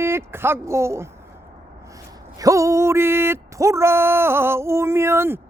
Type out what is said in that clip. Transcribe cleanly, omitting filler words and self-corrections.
가고 겨울이 돌아오면.